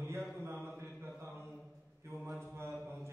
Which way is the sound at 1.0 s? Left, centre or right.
Right.